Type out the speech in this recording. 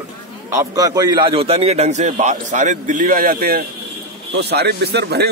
आपका कोई इलाज होता नहीं है ढंग से, सारे दिल्ली में आ जाते हैं तो सारे बिस्तर भरे।